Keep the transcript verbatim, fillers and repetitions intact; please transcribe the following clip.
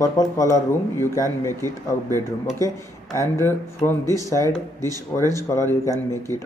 Purple color room you can make it a bedroom. Okay, and from this side this orange color you can make it.